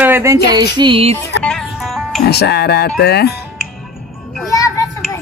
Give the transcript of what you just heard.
Vedem ce a ieșit. Așa arată.